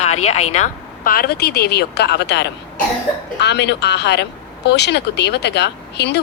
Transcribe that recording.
భార్య అయిన పార్వతీదేవి యొక్క అవతారం. ఆమెను ఆహారం, పోషణకు దేవతగా హిందూ.